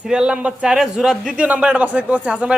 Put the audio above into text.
Serial number 4-এ জোড়ার দ্বিতীয় number একটা বাচ্চা দেখতে পাচ্ছি হাসান ভাই।